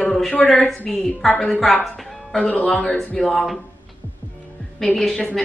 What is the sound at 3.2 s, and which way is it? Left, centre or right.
Speech, centre.